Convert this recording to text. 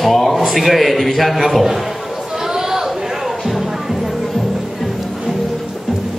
ของ Single A Division ครับผม